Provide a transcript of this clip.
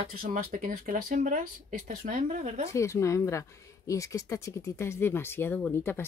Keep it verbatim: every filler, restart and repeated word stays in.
Machos son más pequeños que las hembras. Esta es una hembra, ¿verdad? Sí, es una hembra. Y es que esta chiquitita es demasiado bonita para